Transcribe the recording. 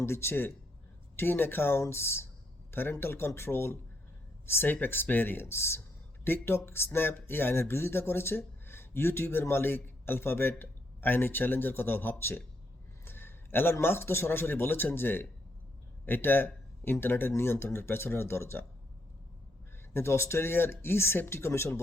দিচ্ছে teen accounts, parental control, safe experience. TikTok, Snap এই আইনের বিরোধিতা করেছে। ইউটিউবের মালিক অ্যালফাবেট আইনি চ্যালেঞ্জের কথা ভাবছে। এলন মাস্ক তো সরাসরি বলেছেন যে এটা ইন্টারনেটের নিয়ন্ত্রণের পেছনের দরজা। কিন্তু অস্ট্রেলিয়ার ই সেফটি কমিশন।